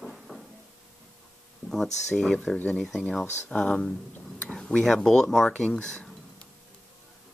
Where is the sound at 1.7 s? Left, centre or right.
Centre.